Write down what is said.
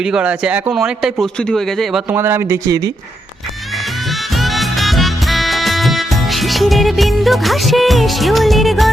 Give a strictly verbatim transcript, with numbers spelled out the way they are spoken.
তৈরি করা আছে। এখন অনেকটাই প্রস্তুতি হয়ে গেছে। এবার তোমাদের আমি দেখিয়ে দিই। শিশিরের বিন্দু ঘাসে শিউলির।